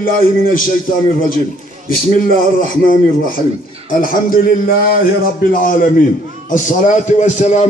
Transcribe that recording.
Mineşşeytanirracim. Bismillahirrahmanirrahim. Elhamdülillahi Rabbil alemin. Esselatu vesselamu.